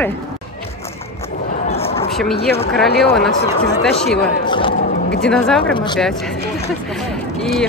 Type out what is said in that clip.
В общем, Ева Королева нас все-таки затащила к динозаврам опять. И